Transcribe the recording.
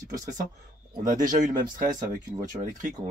Petit peu stressant. On a déjà eu le même stress avec une voiture électrique.